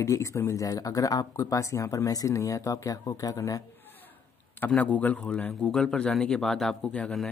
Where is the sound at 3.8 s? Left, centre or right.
Left.